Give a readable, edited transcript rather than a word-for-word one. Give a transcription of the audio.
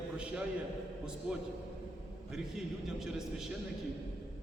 Прощає Господь гріхи людям через священників.